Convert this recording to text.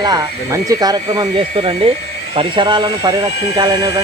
మంచి కార్యక్రమం చేస్తున్నారండి. పరిసరాలను పరిరక్షించాలనే.